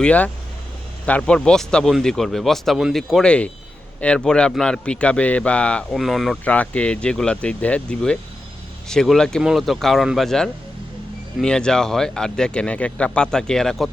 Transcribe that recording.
ধুইয়া তারপর বস্তাবন্দি করবে। বস্তাবন্দি করে এরপরে আপনার পিকআপে বা অন্য অন্য ট্রাকে যেগুলাতে দিবে সেগুলাকে মূলত কারওয়ান বাজার নিয়ে যাওয়া হয়। আর দেখেন এক একটা পাতাকে এরা কত